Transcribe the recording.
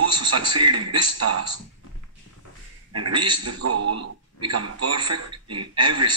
Those who succeed in this task and reach the goal become perfect in every